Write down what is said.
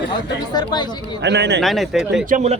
नाही नाही नाही, तुमच्या मुला.